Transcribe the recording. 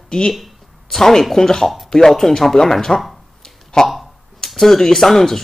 第一，仓位控制好，不要重仓，不要满仓。好，这是对于上证指数。